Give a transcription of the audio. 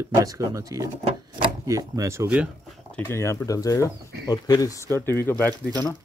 Match करना चाहिए, ये मैच हो गया, ठीक है, यहाँ पे ढल जाएगा। और फिर इसका टीवी का बैक दिखाना।